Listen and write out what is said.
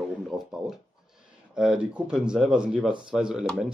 Oben drauf baut. Die Kuppeln selber sind jeweils zwei so Elemente.